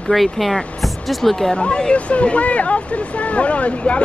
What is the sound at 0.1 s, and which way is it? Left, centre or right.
Speech, centre.